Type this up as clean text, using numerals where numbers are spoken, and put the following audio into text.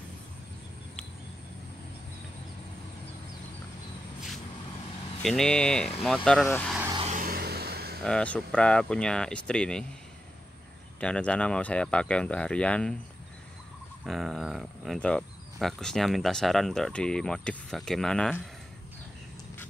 Ini motor Supra punya istri nih, dan rencana mau saya pakai untuk harian. Untuk bagusnya minta saran untuk dimodif bagaimana.